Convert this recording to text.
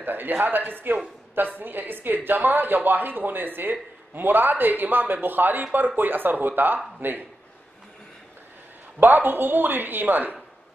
है। लिहाजा इसके जमा या वाहिद होने से मुराद इमाम बुखारी पर कोई असर होता नहीं। बाब उमूरिल ईमान।